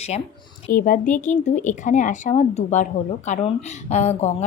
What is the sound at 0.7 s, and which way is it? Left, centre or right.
Speech, left.